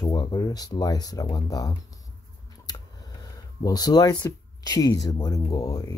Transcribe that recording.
조각을 slice라고 한다. 뭐 slice cheese 뭐 이런 거.